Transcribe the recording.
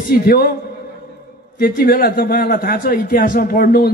थियो। त्यति बेला तपाईँलाई थाहा छ, इतिहासमा पढ्नु।